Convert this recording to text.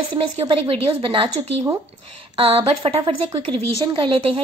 वैसे मैं इसके ऊपर एक वीडियोस बना चुकी हूँ, बट फटाफट से क्विक रिवीजन कर लेते हैं।